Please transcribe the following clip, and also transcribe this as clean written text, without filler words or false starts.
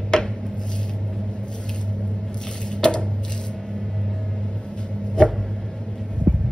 (no speech)